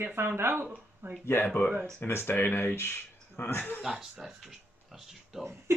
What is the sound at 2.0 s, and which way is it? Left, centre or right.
Speech, left.